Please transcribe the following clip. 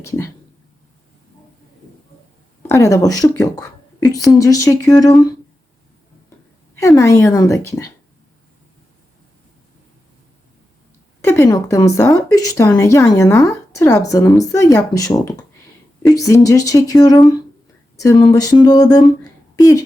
Arada boşluk yok. 3 zincir çekiyorum. Hemen yanındakine. Tepe noktamıza 3 tane yan yana trabzanımızı yapmış olduk. 3 zincir çekiyorum. Tığımın başını doladım. 1,